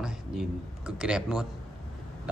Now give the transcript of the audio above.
Này, nhìn cực kỳ đẹp luôn.